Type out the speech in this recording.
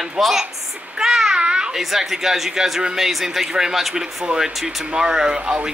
And what? Subscribe. Exactly, guys. You guys are amazing. Thank you very much. We look forward to tomorrow. Are we